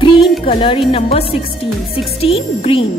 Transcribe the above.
Green color in number 16. 16 green.